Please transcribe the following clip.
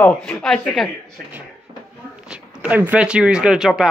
I think I bet you he's gonna jump out.